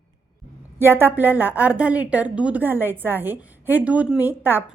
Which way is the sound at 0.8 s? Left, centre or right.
Centre.